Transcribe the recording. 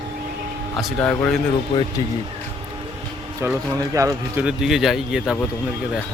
80 টাকা করে কিন্তু রোপওয়ের টিকিট। চলো তোমাদেরকে আরও ভিতরের দিকে যাই, গিয়ে তারপর তোমাদেরকে দেখা।